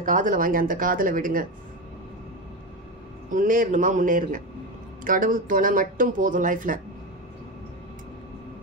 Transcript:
காதில் வாங்கி அந்த காதில் விடுங்க. முன்னேறணுமா முன்னேறுங்க. கடவுள் துணை மட்டும் போதும் லைஃப்பில்.